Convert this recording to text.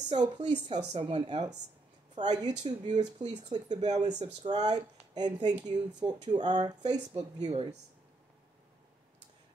So please tell someone else. For our YouTube viewers, please click the bell and subscribe. And thank you to our Facebook viewers.